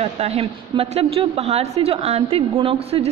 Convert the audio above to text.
जाता है। मतलब जो बाहर से जो आंतरिक गुणों से।